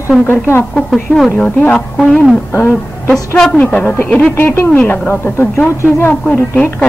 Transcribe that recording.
सुन करके आपको खुशी हो रही होती है, आपको ये डिस्टर्ब नहीं कर रहा होता, इरिटेटिंग नहीं लग रहा होता। तो जो चीज़ें आपको इरिटेट कर